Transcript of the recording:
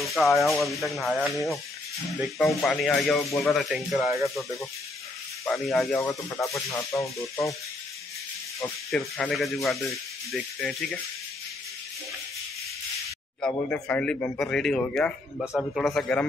का आया हूँ, अभी तक नहाया नहीं हूँ। देखता हूँ पानी आ गया, वो बोल रहा था टैंकर आएगा, तो देखो पानी आ गया होगा तो फटाफट नहाता हूँ, धोता हूँ और फिर खाने का जुगाड़ देखते हैं, ठीक है। क्या बोलते हैं, finally bumper ready हो गया, बस अभी थोड़ा सा गर्म।